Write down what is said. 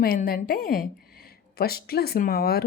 ఏమైందంటే ఫస్ట్లో అసలు మా వారు